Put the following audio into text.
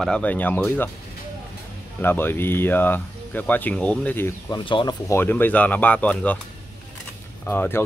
Đã về nhà mới rồi. Là bởi vì cái quá trình ốm đấy thì con chó nó phục hồi đến bây giờ là 3 tuần rồi. Theo.